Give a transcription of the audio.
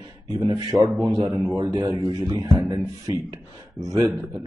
Even if short bones are involved, they are usually hand and feet with